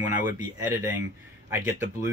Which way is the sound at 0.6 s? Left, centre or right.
Centre.